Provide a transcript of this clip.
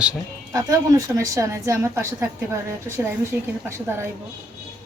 তাতেও কোনো সমস্যা নাই যে আমার পাশে থাকতে পারে, একটা সেলাই মেশিন কিনে পাশে দাঁড়াইবো।